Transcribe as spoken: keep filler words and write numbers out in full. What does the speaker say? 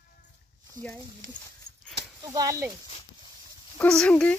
तू गाल ले। कुसुम की।